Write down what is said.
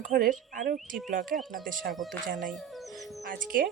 ঘরের আরও একটি ব্লগে আপনাদের স্বাগত জানাই। আজকে